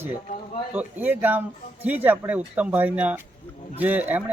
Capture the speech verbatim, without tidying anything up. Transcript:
છે. તો એ ગામથી જ આપણે ઉત્તમભાઈના જે એમણે.